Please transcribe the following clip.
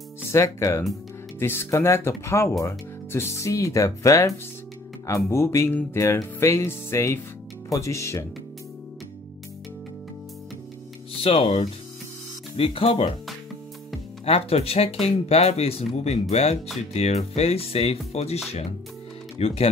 Second, disconnect the power to see the valves are moving their fail-safe position. Third, recover. After checking valve is moving well to their fail-safe position, you can